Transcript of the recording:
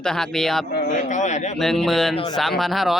ตะหักดีครับ 13,500